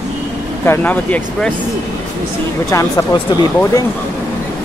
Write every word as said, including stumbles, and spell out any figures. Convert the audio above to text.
Karnavati Express, which I'm supposed to be boarding.